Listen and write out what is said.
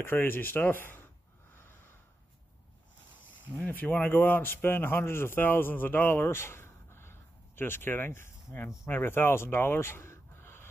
Crazy stuff. If you want to go out and spend hundreds of thousands of dollars, just kidding, and maybe $1,000.